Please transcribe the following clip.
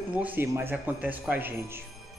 Com você, mas acontece com a gente.